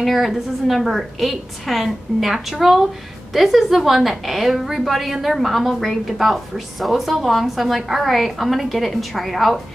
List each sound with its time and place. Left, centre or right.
0.0 s a woman's voice: centre